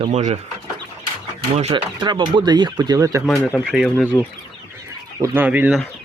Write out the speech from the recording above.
То може, треба буде їх поділити. В мене там ще є внизу одна вільна.